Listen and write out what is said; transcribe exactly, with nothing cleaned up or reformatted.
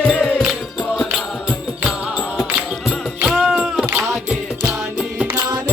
পরাণ জানে। আগে জানি না।